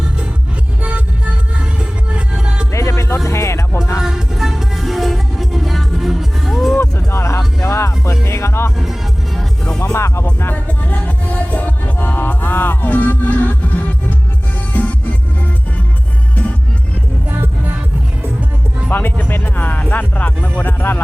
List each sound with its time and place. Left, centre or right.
0.8 s music: right
2.7 s music: left
4.0 s music: centre
6.7 s music: left
8.8 s music: centre
9.6 s music: centre
9.9 s music: left
10.5 s music: left
14.7 s music: left
18.9 s music: left